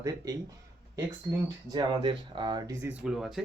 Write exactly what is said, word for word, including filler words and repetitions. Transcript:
এই x linked যে আমাদের ডিজিজগুলো আছে।